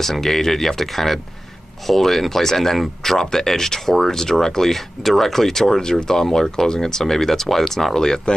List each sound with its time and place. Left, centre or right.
0.0 s speech: centre